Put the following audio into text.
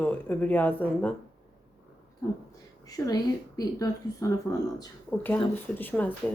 O öbür yazdığından. Tamam. Şurayı bir 4 gün sonra falan alacağım. O kendisi düşmez değil mi?